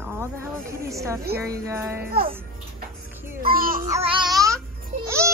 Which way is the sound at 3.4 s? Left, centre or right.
Right.